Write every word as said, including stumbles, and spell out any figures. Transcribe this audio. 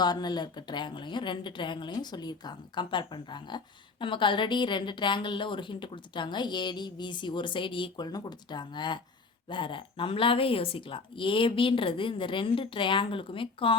கார்னரில் இருக்க ட்ரையாங்கிளையும் ரெண்டு ட்ரையாங்கிளையும் சொல்லியிருக்காங்க, கம்பேர் பண்ணுறாங்க. நமக்கு ஆல்ரெடி ரெண்டு ட்ரையாங்கிளில் ஒரு ஹிண்ட் கொடுத்துட்டாங்க. ஏடி பிசி ஒரு சைடு ஈக்குவல்னு கொடுத்துட்டாங்க. வேறு நம்மளாவே யோசிக்கலாம், ஏபின்றது இந்த ரெண்டு ட்ரையாங்கிளுக்குமே.